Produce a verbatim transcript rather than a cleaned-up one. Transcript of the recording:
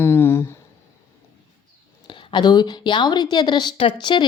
ಅದು ಯಾವ ರೀತಿ ಅದರ ಸ್ಟ್ರಕ್ಚರ್.